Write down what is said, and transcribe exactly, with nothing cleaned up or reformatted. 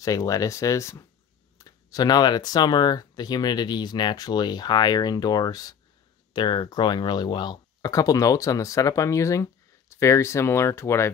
say, lettuce is. So now that it's summer, the humidity is naturally higher indoors. They're growing really well. A couple notes on the setup I'm using. It's very similar to what I've